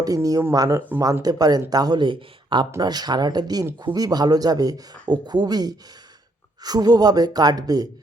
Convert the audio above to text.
নিয়ম মানতে পারেন, তাহলে আপনার সারাটা দিন খুবই ভালো যাবে ও খুবই শুভভাবে কাটবে।